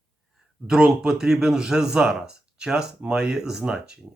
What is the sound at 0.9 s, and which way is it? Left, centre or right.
Speech, centre.